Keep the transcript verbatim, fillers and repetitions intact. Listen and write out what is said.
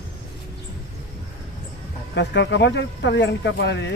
Kas kalau kamu aja yang di kapal ini.